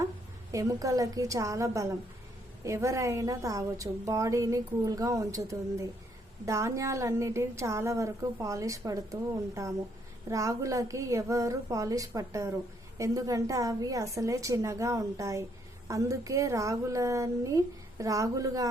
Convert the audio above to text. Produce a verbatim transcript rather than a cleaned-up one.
ఎముకలకి చాలా బలం. ఎవరైనా తాగొచ్చు. బాడీని కూల్గా ఉంచుతుంది. ధాన్యాలన్నిటిని చాలా వరకు పాలిష్ పడుతూ ఉంటాము. రాగులకి ఎవరు పాలిష్ పట్టరు, ఎందుకంటే అవి అసలే చిన్నగా ఉంటాయి. అందుకే రాగులని రాగులుగా.